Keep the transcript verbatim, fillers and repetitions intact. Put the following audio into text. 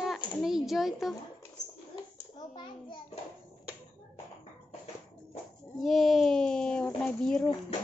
Warna hijau itu. Yeay, warna biru.